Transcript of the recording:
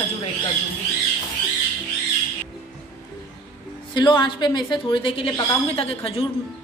खजूर ऐड कर दूँगी। स्लो आंच पे मैं इसे थोड़ी देर के लिए पकाऊंगी ताकि खजूर।